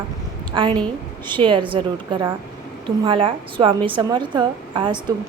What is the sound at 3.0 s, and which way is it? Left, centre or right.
A woman's voice, right.